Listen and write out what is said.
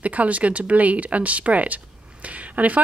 The colour's going to bleed and spread. And if I